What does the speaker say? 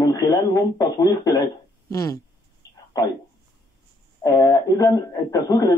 من خلالهم تسويق سلعتهم. طيب، إذا التسويق.